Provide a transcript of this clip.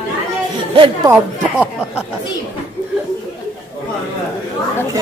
El pompo.